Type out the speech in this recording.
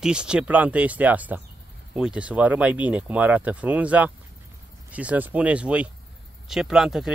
Știți ce plantă este asta? Uite, să vă arăt mai bine cum arată frunza și să-mi spuneți voi ce plantă credeți.